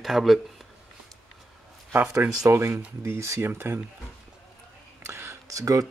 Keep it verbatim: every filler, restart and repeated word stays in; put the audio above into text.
Tablet after installing the C M ten. Let's go.